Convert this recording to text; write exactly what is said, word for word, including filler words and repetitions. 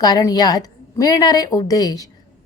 कारण यात मिळणारे उपदेश.